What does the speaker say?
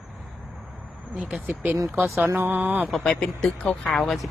นี่ก็สิเป็นกศน.เข้าไปเป็นตึกขาวๆก็สิ